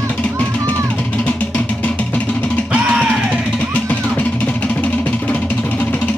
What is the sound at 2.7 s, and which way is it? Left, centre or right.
Music, centre.